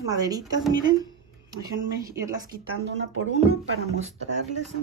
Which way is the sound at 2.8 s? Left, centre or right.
Right.